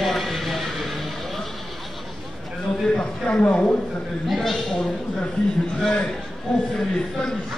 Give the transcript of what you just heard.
Présenté par Pierre Loireau, il s'appelle Village Prolonge, un fils du très confirmé Spanish.